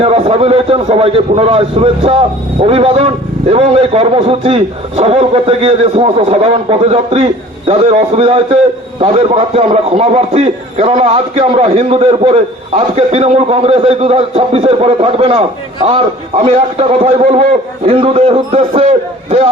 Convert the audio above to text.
যারা সামিল হয়েছেন সবাইকে পুনরায় শুভেচ্ছা, অভিবাদন। এবং এই কর্মসূচি সফল করতে গিয়ে যে সমস্ত সাধারণ পথযাত্রী যাদের অসুবিধা হয়েছে তাদের কাছে আমরা ক্ষমা প্রার্থী। কেননা আজকে আমরা হিন্দুদের উপরে, আজকে তৃণমূল কংগ্রেস এই 2026-এর পরে থাকবে না। আর আমি একটা কথাই বলবো হিন্দুদের উদ্দেশ্যে যে।